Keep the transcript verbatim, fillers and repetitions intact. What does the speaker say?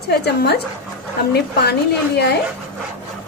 छह चम्मच हमने पानी ले लिया है।